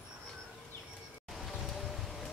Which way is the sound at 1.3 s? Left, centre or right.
Centre.